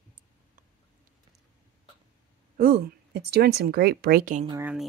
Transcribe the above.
Ooh, it's doing some great breaking around the